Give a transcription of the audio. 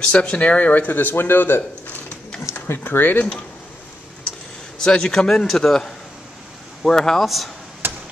Reception area right through this window that we created. So as you come into the warehouse,